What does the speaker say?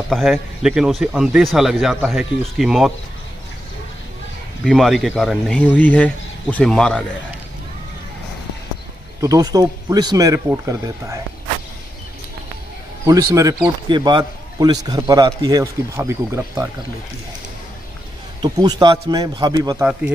है, लेकिन उसे अंदेशा लग जाता है कि उसकी मौत बीमारी के कारण नहीं हुई है, उसे मारा गया है। तो दोस्तों पुलिस में रिपोर्ट कर देता है। पुलिस में रिपोर्ट के बाद पुलिस घर पर आती है, उसकी भाभी को गिरफ्तार कर लेती है। तो पूछताछ में भाभी बताती है।